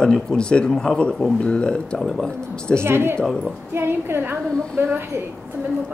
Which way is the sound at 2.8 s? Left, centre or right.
Right.